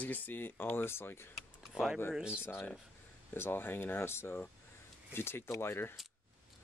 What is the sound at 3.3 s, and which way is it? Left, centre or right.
Speech, left.